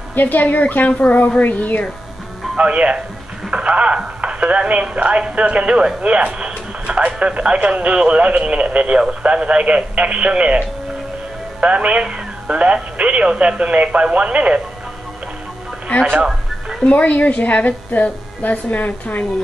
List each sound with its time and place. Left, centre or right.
0.1 s a woman's voice: left
2.5 s speech: right
11.6 s speech: right
16.9 s a woman's voice: left